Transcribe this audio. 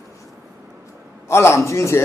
阿難尊者。